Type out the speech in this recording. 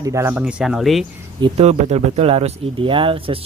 Di dalam pengisian oli itu betul-betul harus ideal.